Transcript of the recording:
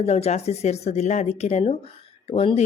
ನಾವು ಜಾಸ್ತಿ ಸೇರಿಸೋದಿಲ್ಲ. ಅದಕ್ಕೆ ನಾನು ಒಂದು.